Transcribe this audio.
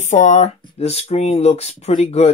So far, the screen looks pretty good.